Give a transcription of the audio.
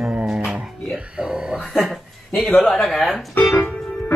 Gitu. Ini juga lu ada kan?